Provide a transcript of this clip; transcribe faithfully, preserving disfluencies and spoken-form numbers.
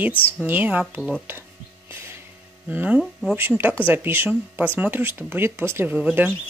Яиц не оплод. Ну, в общем, так и запишем. Посмотрим, что будет после вывода.